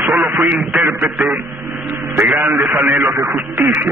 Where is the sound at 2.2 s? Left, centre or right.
Right.